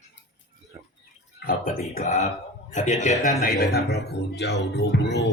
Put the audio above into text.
ครับ สวัสดีครับ เรียนเชิญด้านในเลยครับ พระคุณเจ้าทุกรูป